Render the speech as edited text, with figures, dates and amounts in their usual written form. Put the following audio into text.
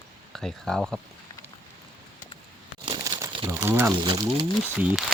ไข่ขาวครับ ดอกงามๆ อีกแล้ว บู๊ สี